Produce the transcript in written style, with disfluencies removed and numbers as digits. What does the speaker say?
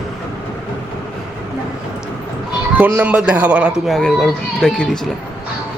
Phone number দেখাবা না, তুমি আগের বার দেখিয়ে দিয়েছিলে।